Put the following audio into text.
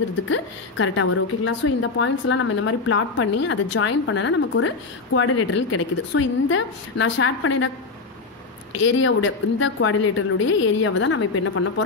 எழுதுறதுக்கு கரெக்டாக வரும், ஓகேங்களா? ஸோ இந்த பாயிண்ட்ஸ் எல்லாம் நம்ம இந்த மாதிரி பிளாட் பண்ணி அதை ஜாயின் பண்ணனா நமக்கு ஒரு குவாட்ரிலேட்டரல் கிடைக்குது. ஸோ இந்த நான் ஷேர் பண்ணின ஏரியாவோட இந்த குவாட்ரிலேட்டரலுடைய ஏரியாவை தான் நம்ம இப்போ என்ன பண்ண போகிறோம்.